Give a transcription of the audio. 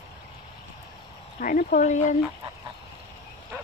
Hi, Napoleon.